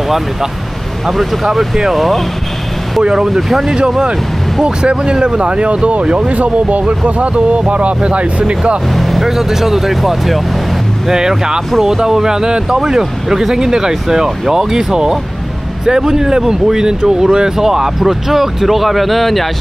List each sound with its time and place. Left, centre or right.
1.0 s speech: centre
3.0 s speech: right
3.3 s speech: centre
4.6 s speech: right
8.9 s speech: centre
9.3 s speech: centre
11.1 s speech: centre